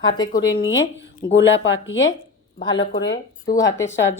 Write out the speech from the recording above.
হাতে করে নিয়ে গোলা পাকিয়ে ভালো করে দু হাতের সাহায্যে।